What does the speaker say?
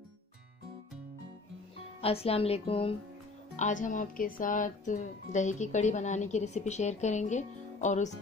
अस्सलाम वालेकुम। आज हम आपके साथ दही की कढ़ी बनाने की रेसिपी शेयर करेंगे और।